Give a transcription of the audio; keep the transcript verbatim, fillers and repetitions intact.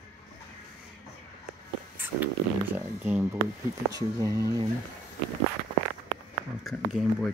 There's that Game Boy Pikachu game. All kind of Game Boy.